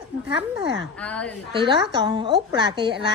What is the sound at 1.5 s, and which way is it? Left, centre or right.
A woman's voice, centre.